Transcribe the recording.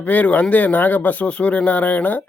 పేరు అందే నాగబసవ సూర్యనారాయణ.